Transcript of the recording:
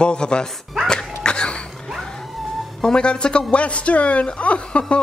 Both of us. Oh my god, it's like a Western. Oh.